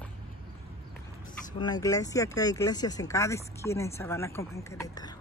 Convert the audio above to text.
Es una iglesia, que hay iglesias en cada esquina en Sabana como en Querétaro.